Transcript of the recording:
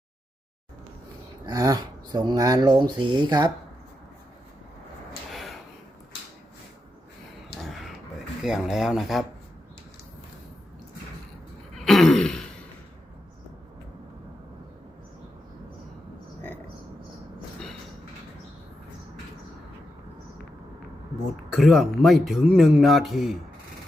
ส่งงานลงสีครับ เปิดเครื่องแล้วนะครับ บดเครื่องไม่ถึง1 นาที